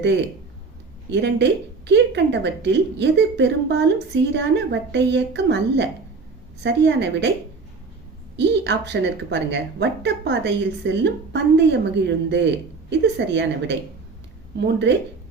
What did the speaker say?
2. கீழ்கண்டவற்றில் எது பெரும்பாலும் சீரான வட்ட இயக்கம் அல்ல? சரியான விடை இ ஆப்ஷன் இருக்கு பாருங்க, வட்டப்பாதையில் செல்லும் பந்தய மகிழுந்து. இது சரியான விடை. 3.